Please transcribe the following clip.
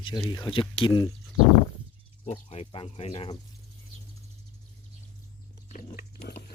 เชอรี่เขาจะกิน พวกหอยปังหอยน้ำ